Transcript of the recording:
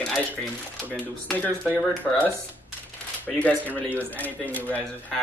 Ice cream. We're gonna do Snickers flavored for us, but you guys can really use anything you guys have.